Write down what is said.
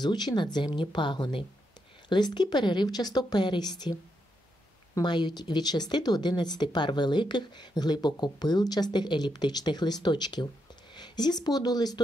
Повзучі надземні пагони. Листки переривчасто перисті. Мають від 6 до 11 пар великих, глибоко пилчастих еліптичних листочків. Зі споду листочки.